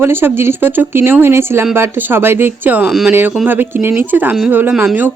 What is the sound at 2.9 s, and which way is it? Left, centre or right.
Speech, centre.